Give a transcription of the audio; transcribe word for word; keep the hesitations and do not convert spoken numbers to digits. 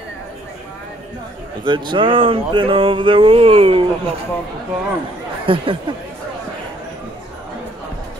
They're jumping over the wall.